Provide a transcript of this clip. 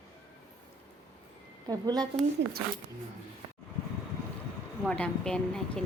કંઈ ભૂલાતું નથી ને? મોઢામાં પેન નાખીને.